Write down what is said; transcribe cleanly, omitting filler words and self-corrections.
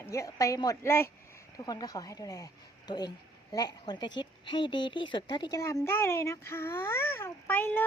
เยอะไปหมดเลย ทุกคนก็ขอให้ดูแลตัวเอง และคนใกล้ชิดให้ดีที่สุดเท่าที่จะทำได้เลยนะคะ ไปเลย